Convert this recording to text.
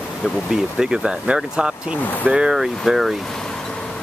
It will be a big event. American Top Team, very, very